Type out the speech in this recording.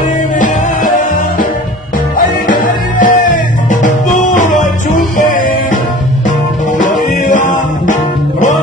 Ay, Caribe, duro chupe, Florida.